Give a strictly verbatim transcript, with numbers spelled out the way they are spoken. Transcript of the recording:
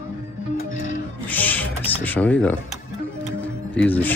Scheiße, schon wieder. Diese